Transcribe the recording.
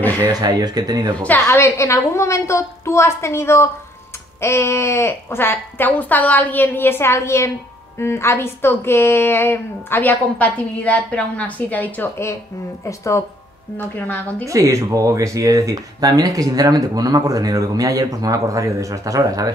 Qué sé, o sea, yo es que he tenido pocas. O sea, a ver, en algún momento tú has tenido, o sea, ¿te ha gustado alguien y ese alguien ha visto que había compatibilidad, pero aún así te ha dicho, esto no quiero nada contigo? Sí, supongo que sí, es decir, también es que sinceramente, como no me acuerdo ni de lo que comí ayer, pues me voy a acordar yo de eso a estas horas, ¿sabes?